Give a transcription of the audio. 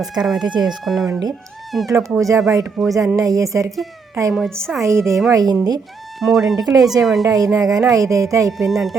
నమస్కారం అయితే చేసుకున్నామండి. ఇంట్లో పూజ బయట పూజ అన్నీ అయ్యేసరికి టైం వచ్చి 5 ఏమో అయ్యింది. 3ంటికి లేచామండి. అయినా కానీ 5 అయితే అయిపోయింది. అంటే.